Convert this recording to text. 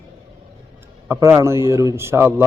അപ്പോഴാണ് ഈ ഒരു ഇൻഷാ അള്ളാ.